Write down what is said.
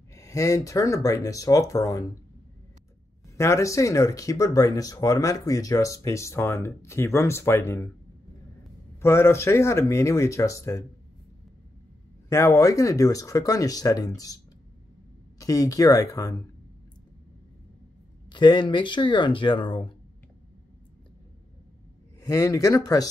And turn the brightness off or on. Now, just so you know, the keyboard brightness will automatically adjust based on the room's lighting. But I'll show you how to manually adjust it. Now all you're going to do is click on your settings, the gear icon. Then make sure you're on general. And you're going to press